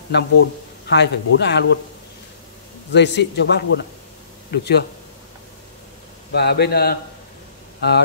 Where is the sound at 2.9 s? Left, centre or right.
Left.